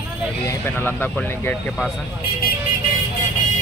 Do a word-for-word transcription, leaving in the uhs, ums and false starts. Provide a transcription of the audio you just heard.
अभी यहीं पे नालंदा कॉलोनी गेट के पास है।